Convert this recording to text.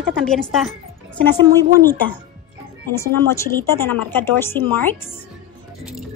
También está, se me hace muy bonita. Es una mochilita de la marca Dorsey Marks.